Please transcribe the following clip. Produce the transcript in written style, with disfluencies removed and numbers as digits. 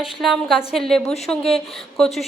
আসলাম গাছের লেবুর সঙ্গে কচু।